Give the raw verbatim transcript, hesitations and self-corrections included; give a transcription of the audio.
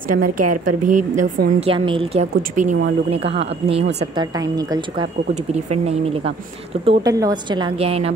Customer care पर भी phone किया, मेल किया, कुछ भी नहीं हुआ। लोगों ने कहा अब नहीं हो सकता, टाइम निकल चुका है, आपको कुछ भी रिफ़ंड नहीं मिलेगा। तो टोटल लॉस चला गया है ना।